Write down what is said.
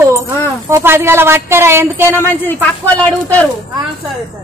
ఓ 10 గల పట్టుకరా, ఎందుకైనా మంచిది, పక్క వాళ్ళు అడుగుతారు. సరే.